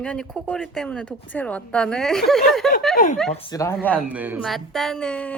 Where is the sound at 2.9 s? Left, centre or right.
Left.